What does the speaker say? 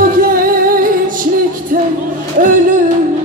Gençlikte ölüm.